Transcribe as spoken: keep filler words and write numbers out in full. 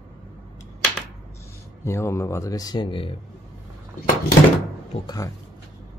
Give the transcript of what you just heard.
然后我们把这个线给拨开。